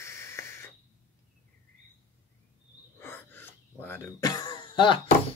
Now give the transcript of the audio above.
Well, I do.